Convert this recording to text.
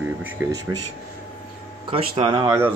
Büyümüş, gelişmiş. Kaç tane hala.